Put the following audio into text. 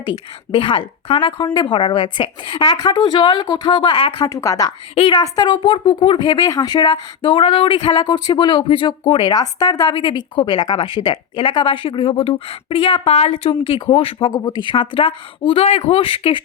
বেহাল, খানাখণ্ডে ভরা রয়েছে। এক হাঁটু জল, কোথাও বা এক হাঁটু কাদা। এই রাস্তার ওপর পুকুর ভেবে হাঁসেরা দৌড়াদৌড়ি খেলা করছে বলে অভিযোগ করে রাস্তার দাবিতে বিক্ষোভ এলাকাবাসীদের। এলাকাবাসী গৃহবধূ প্রিয়া পাল, চুমকি ঘোষ, ভগবতী সাঁতরা, উদয় ঘোষ,